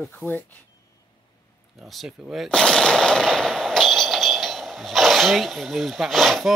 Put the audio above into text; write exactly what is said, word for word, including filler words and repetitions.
Quick. I'll see if it works. As you can see, it moves backwards and forwards.